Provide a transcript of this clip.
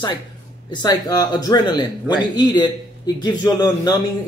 It's like adrenaline. When you eat it, it gives you a little numbing.